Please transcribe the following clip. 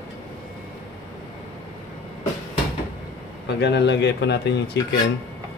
Pag nalagay po natin yung chicken,